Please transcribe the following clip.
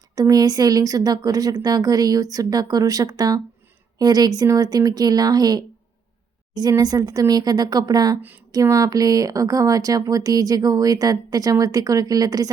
तुम्ही हे सेलिंगसुद्धा करू शकता, घरी यूजसुद्धा करू शकता. हे रेक्झिनवरती मी केलं आहे. रेक्झिन नसेल तर तुम्ही एखादा कपडा किंवा आपले गव्हाच्या पोती जे गहू येतात त्याच्यावरती केलं तरी.